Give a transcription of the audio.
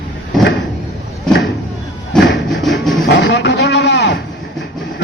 অসংখ্য ধন্যবাদ।